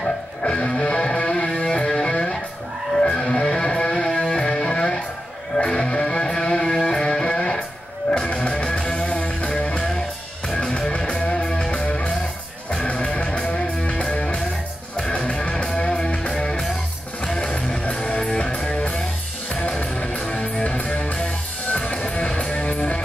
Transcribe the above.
(no speech)